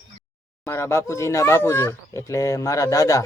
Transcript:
મારા બાપુજીના બાપુજી એટલે મારા દાદા.